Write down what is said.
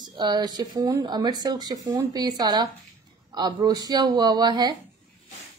Chiffon, mid silk chiffon पे ये सारा ब्रोशिया हुआ हुआ है।